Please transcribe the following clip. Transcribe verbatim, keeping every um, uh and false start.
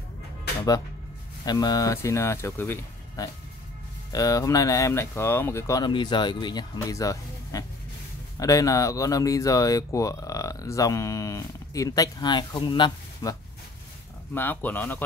À, vâng, em uh, xin uh, chào quý vị. Đấy. À, hôm nay là em lại có một cái con âm ly rời quý vị nhé, âm ly rời. Đấy. Ở đây là con âm ly rời của dòng Intec hai không năm. Vâng. Mã của nó là con.